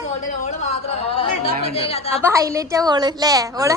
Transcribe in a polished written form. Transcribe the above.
അപ്പൊ ഹൈലൈറ്റ് ഓള് അല്ലേ? ഓള്.